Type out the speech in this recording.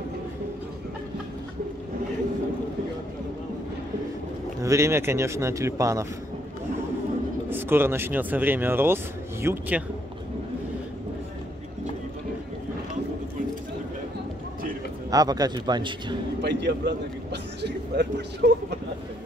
Время, конечно, тюльпанов. Скоро начнется время роз, юкки. А пока тюльпанчики. Пойди обратно, говорит, пошел обратно.